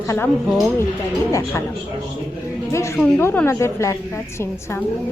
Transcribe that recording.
দেখালাম, হোম ইত্যাদি দেখালাম। বেশ সুন্দর ওনাদের ফ্ল্যাটটা, ছিমছাম।